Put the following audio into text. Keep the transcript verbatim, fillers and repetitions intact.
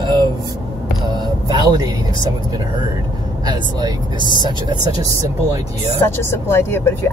Of uh, validating if someone's been heard as like this such a, that's such a simple idea. Such a simple idea, but if you